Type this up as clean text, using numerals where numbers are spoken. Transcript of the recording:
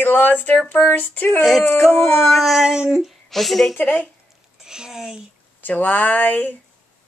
Lost her first tooth. It's gone. What's the date today? Today. July.